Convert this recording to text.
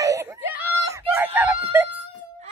Get off! Get off!